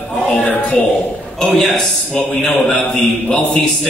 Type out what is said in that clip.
All their coal. Oh yes, what we know about the wealthy state.